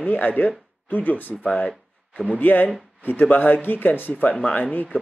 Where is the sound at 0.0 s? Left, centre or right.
Left.